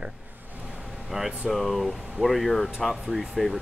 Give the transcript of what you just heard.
All right, so what are your top 3 favorite